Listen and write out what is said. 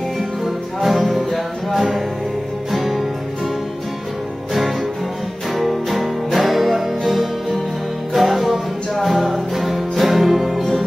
ควรทำอย่างไร ในวันหนึ่ง ก็ต้องจากเธอรู้